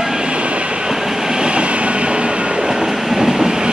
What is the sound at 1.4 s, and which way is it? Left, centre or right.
Train, right.